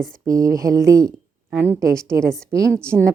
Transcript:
Recipe healthy and tasty recipe. చిన్న.